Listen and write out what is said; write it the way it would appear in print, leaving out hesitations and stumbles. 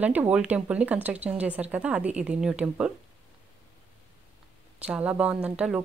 అంటే ఓల్డ్ టెంపుల్ని కన్స్ట్రక్షన్ చేశారు కదా, అది ఇది న్యూ టెంపుల్. చాలా బాగుందంట.